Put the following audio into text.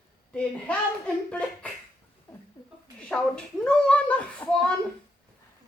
Den Herrn im Blick, schaut nur nach vorn.